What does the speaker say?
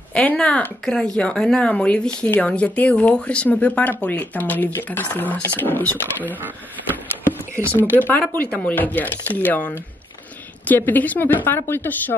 Ένα κραγιό, ένα μολύβι χειλιών, γιατί εγώ χρησιμοποιώ πάρα πολύ τα μολύβια. Καθίστε λίγο να σας ακουμπήσω κάπου εδώ. Χρησιμοποιώ πάρα πολύ τα μολύβια χειλιών. Και επειδή χρησιμοποιώ πάρα πολύ το